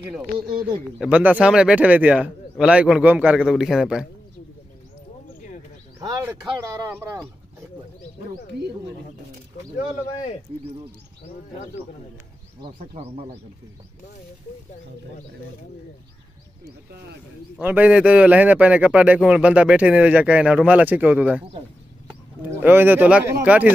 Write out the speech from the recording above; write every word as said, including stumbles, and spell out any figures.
बंदा सामने बैठे हुए थे वलाई कौन गोम करके तो दिखाने पे। खड़ खड़ आराम आराम। चल भाई। हुन भाई नहीं तो लहने पहने कपड़ा देखो, हुन बंदा बैठे नहीं जा कहे ना रुमाला छिको तू। ओ इंदे तो लक काठी।